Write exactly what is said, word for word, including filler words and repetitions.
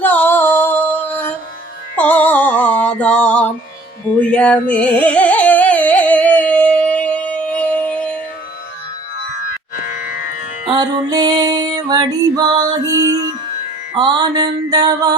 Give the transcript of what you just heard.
பாதாம் புயமே. அருளே வடிவாகி ஆனந்தவா.